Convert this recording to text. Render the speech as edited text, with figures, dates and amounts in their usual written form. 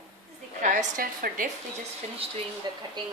This is the cryostat for DIF. We just finished doing the cutting